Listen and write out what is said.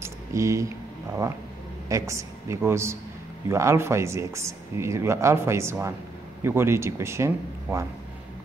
E power x, because your alpha is x, your alpha is 1. You call it equation 1.